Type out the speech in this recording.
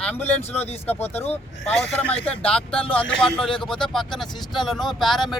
అంబులెన్స్లో తీసుకుపోతారు. అవసరమైతే డాక్టర్లు అందుబాటులో లేకపోతే పక్కన సిస్టర్లను,